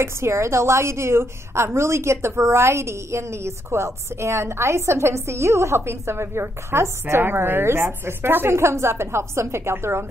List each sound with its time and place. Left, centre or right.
0.0 s a woman's voice: right